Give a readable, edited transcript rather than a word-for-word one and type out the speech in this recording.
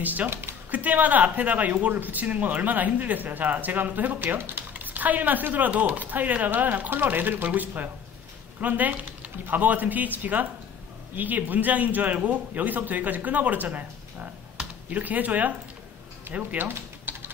되시죠? 그때마다 앞에다가 요거를 붙이는 건 얼마나 힘들겠어요. 자, 제가 한번 또 해볼게요. 스타일만 쓰더라도 스타일에다가 나 color red를 걸고 싶어요. 그런데 이 바보 같은 PHP가 이게 문장인 줄 알고 여기서부터 여기까지 끊어버렸잖아요. 자, 이렇게 해줘야, 자, 해볼게요.